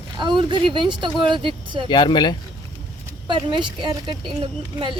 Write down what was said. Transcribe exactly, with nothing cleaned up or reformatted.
ಅವ್ರಿಗೆ revenge ತಗೊಳ್ಳೋದಿತ್ತು sir. ಯಾರ ಮೇಲೆ? ಪರಮೇಶ್ ಕ್ಯಾರಕಟ್ಟಿನ ಮೇಲೆ.